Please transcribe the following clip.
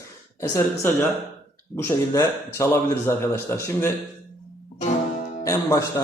Eseri kısaca bu şekilde çalabiliriz arkadaşlar. Şimdi en baştan.